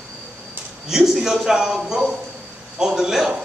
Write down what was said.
You see your child growth on the left.